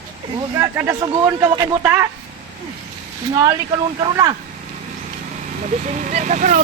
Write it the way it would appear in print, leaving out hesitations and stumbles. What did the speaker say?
Huwag ka, kada suguon ka, wakay buta. Tingali ka noon karon na. Madisember ka karon.